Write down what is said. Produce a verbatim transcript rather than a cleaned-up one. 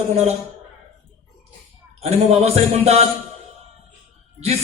कोणाला? आणि मग बाबासाहेब म्हणतात, जिस.